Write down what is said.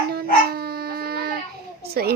Nona. So.